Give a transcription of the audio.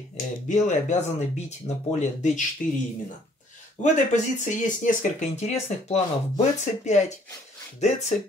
Белые обязаны бить на поле d4 именно. В этой позиции есть несколько интересных планов: bc5, dc5.